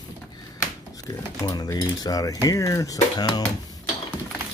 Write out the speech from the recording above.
Let's get one of these out of here somehow.